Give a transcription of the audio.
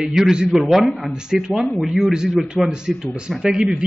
U residual 1 عند state 1 وال U residual 2 عند state 2، بس محتاج أجيب ال V.